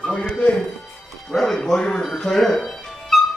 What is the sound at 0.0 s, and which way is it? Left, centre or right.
Music, left.